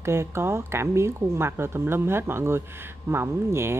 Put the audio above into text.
Ok, có cảm biến khuôn mặt rồi tùm lum hết mọi người, mỏng nhẹ.